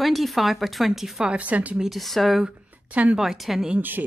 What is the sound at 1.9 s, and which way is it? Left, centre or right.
Speech, centre.